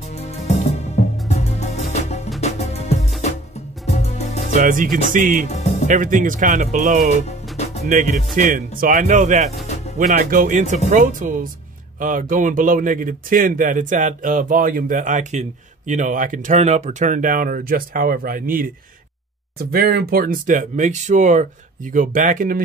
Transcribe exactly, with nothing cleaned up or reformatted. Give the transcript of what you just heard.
So as you can see, everything is kind of below negative ten. So I know that when I go into Pro Tools, uh, going below negative ten, that it's at a volume that I can, you know, I can turn up or turn down or adjust however I need it. It's a very important step. Make sure you go back into